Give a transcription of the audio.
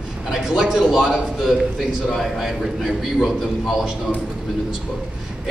And I collected a lot of the things that I had written. I rewrote them, polished them, and put them into this book.